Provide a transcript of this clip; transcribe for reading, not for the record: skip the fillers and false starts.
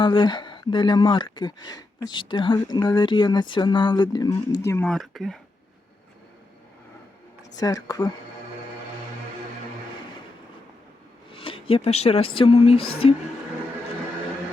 Деля Марки. Бачите, Галерія Націонале ді Марки. Церкви. Я перший раз в цьому місці.